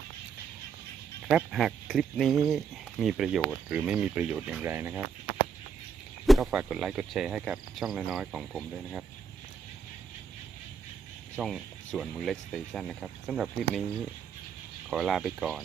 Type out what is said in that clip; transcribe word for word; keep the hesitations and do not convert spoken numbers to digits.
ครับหากคลิปนี้มีประโยชน์หรือไม่มีประโยชน์อย่างไรนะครับ ก็ฝากกดไลค์กดแชร์ให้กับช่องน้อยๆของผมด้วยนะครับ ช่องสวนมูเล็กสเตชันนะครับสำหรับคลิปนี้ ขอลาไปก่อน